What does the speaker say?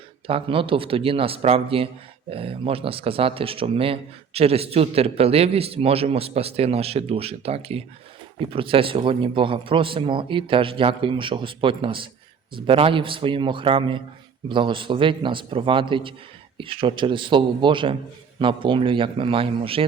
Так, ну то тоді насправді можна сказати, що ми через цю терпеливість можемо спасти наші душі. Так, і про це сьогодні Бога просимо і теж дякуємо, що Господь нас збирає в своєму храмі, благословить нас, провадить, і що через Слово Боже напомнює, як ми маємо жити.